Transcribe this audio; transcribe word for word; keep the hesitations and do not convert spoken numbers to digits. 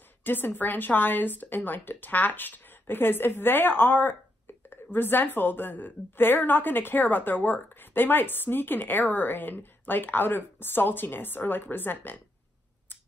disenfranchised and like detached, because if they are resentful, then they're not gonna care about their work. They might sneak an error in like out of saltiness or like resentment.